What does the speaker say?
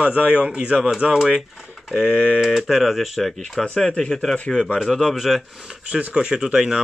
Zawadzają i zawadzały. Teraz jeszcze jakieś kasety się trafiły, bardzo dobrze. Wszystko się tutaj nam.